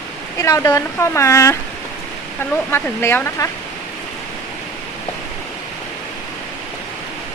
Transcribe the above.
ที่เราเดินเข้ามา ทะลุมาถึงแล้วนะคะ